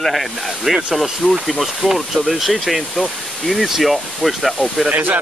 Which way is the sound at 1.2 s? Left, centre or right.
Centre.